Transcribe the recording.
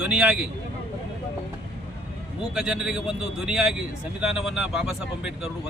ಧ್ವನಿಯಾಗಿ, ಮೂಕ ಜನರಿಗೆ ಒಂದು ಧ್ವನಿಯಾಗಿ ಸಂವಿಧಾನವನ್ನು ಬಾಬಾ ಸಾಹೇಬ್ ಅಂಬೇಡ್ಕರ್ ಅವರು.